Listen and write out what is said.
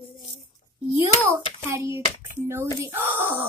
You had your clothing.